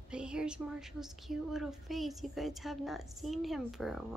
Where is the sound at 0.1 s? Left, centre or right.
Centre.